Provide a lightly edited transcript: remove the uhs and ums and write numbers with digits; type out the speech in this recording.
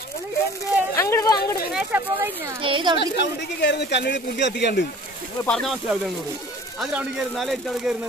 അങ്ങോട്ട് പോ, അങ്ങോട്ട്. ഗ്രൗണ്ടിലേക്ക് കയറി കണ്ണൂര് പുല്ല് കത്തിക്കാണ്ട് പറഞ്ഞാൽ മനസ്സിലാവില്ല അങ്ങോട്ട്. ആ ഗ്രൗണ്ടിൽ കയറി നാലേ അവിടെ കയറുന്ന.